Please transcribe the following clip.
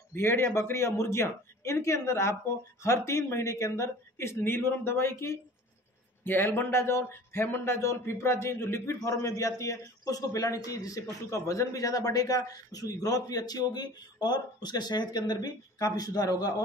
भेड़ या बकरी या मुर्गियां, इनके अंदर आपको हर 3 महीने के अंदर इस नीलवर्म दवाई की या एल्बेंडाजोल, फेमंडाजोल, पिपराजीन जो लिक्विड फॉर्म में भी आती है उसको पिलानी चाहिए, जिससे पशु का वजन भी ज़्यादा बढ़ेगा, पशु की ग्रोथ भी अच्छी होगी और उसके सेहत के अंदर भी काफ़ी सुधार होगा।